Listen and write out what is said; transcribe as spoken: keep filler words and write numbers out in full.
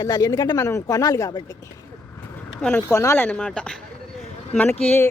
వెళ్ళాలి, ఎందుకంటే మనం కొనాలి కాబట్టి, మనం కొనాలన్నమాట మనకి.